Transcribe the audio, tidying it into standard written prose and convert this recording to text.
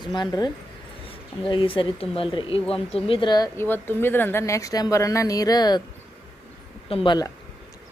ಯಜಮಾನ್ರು. ಹಂಗಾಗಿ ಈ ಸರಿ ತುಂಬಲ್ರಿ. ಈಗ ಒಮ್ಮೆ ತುಂಬಿದ್ರೆ, ಇವತ್ತು ತುಂಬಿದ್ರಂದ್ರೆ ನೆಕ್ಸ್ಟ್ ಟೈಮ್ ಬರೋಣ ನೀರು ತುಂಬಲ್ಲ.